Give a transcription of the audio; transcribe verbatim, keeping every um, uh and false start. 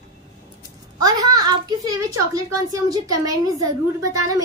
और हाँ, आपकी फेवरेट चॉकलेट कौन सी है मुझे कमेंट में ज़रूर बताना।